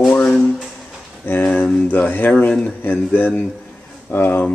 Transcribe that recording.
Corn and heron, and then.